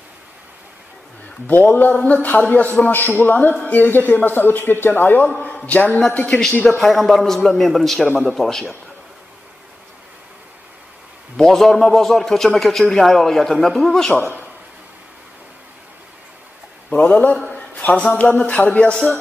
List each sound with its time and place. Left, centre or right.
1.5 s a man's voice: left
5.4 s a man's voice: left
6.8 s a man's voice: centre
11.3 s a man's voice: centre
16.9 s a man's voice: left
17.5 s a sound: left
18.1 s a man's voice: left